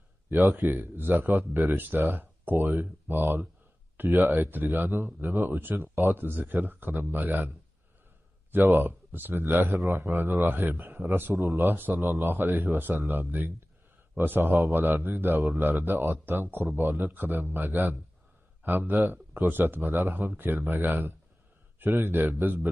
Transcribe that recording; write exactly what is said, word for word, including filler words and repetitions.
Yoki zakot berishda qo'y, mol, tuya aytilganu nima uchun ot zikr qilinmagan? Javob: Bismillahirrohmanirrohim. Rasululloh sollallohu alayhi vasallamning va sahobalarning davrlarida otdan qurbonlik qilinmagan hamda ko'rsatmalar ham kelmagan. Shuningdek, biz.